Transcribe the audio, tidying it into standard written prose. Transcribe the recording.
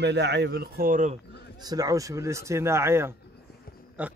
Malaɛib lqurb s lɛucb liṣṭinaɛi.